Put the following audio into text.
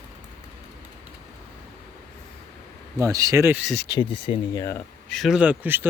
Lan şerefsiz kedi seni ya. Şurada kuşlar.